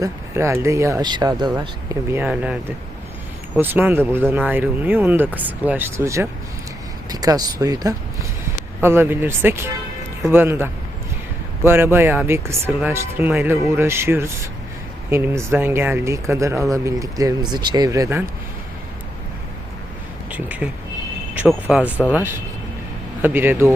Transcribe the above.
Herhalde ya aşağıdalar ya bir yerlerde. Osman da buradan ayrılmıyor. Onu da kısırlaştıracağım. Picasso'yu da alabilirsek yabanı da. Bu ara bayağı bir kısırlaştırmayla uğraşıyoruz. Elimizden geldiği kadar alabildiklerimizi çevreden. Çünkü çok fazlalar. Habire.